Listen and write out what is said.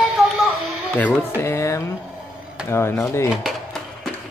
Để bố xem. Rồi nó đi.